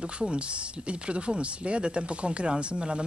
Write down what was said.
i produktionsledet än på konkurrensen mellan de